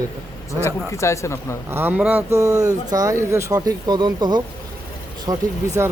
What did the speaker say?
এখন কি চাইছেন আপনারা? আমরা তো চাই যে সঠিক তদন্ত হোক, সঠিক বিচার।